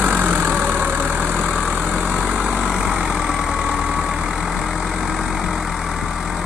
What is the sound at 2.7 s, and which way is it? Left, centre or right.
Vehicle, centre.